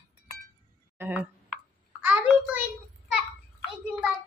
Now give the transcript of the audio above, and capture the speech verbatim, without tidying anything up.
है। अभी तो एक एक दिन बाद।